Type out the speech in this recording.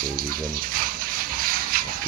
Kaibigan.